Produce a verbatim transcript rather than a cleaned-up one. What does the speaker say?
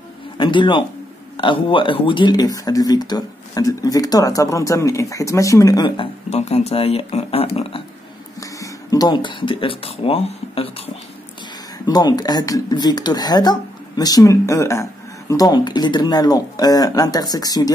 ندير له هو هو ديال F. هاد ال vecteur هاد ال vecteur اعتبرو انت من F حيت ماشي من E un. Donc انت هي E un E un. Donc دي R trois R trois. Donc هاد ال vecteur هذا ماشي من E un. Donc اللي درنا له l'intersection.